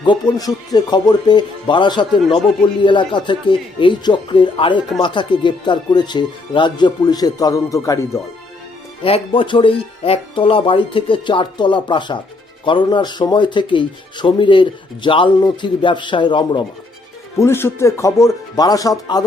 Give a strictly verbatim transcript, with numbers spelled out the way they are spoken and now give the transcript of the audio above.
গোপন সূত্রে খবর পেয়ে বারাসাতের নবপল্লী এলাকা থেকে এই চক্রের আরেক মাথাকে গ্রেপ্তার করেছে রাজ্য পুলিশের তদন্তকারী দল। এক বছরেই একতলা বাড়ি থেকে চারতলা প্রাসাদ। করোনার সময় থেকেই সমীরের জাল নথির ব্যবসায় রমরমা। পুলিশ সূত্রে খবর, বারাসাত আদালত।